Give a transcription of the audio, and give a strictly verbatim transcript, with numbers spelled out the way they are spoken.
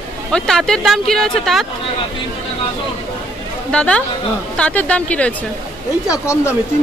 ওই তাঁতের দাম কি রয়েছে? তাঁত দাদা, তাঁতের দাম কি রয়েছে? এইটা কম দামে। তিন।